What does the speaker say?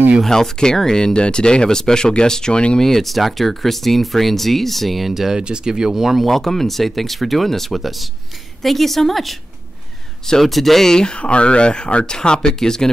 Healthcare, and today I have a special guest joining me. It's Dr. Christine Franzese, and just give you a warm welcome and say thanks for doing this with us. Thank you so much. So today our topic is going to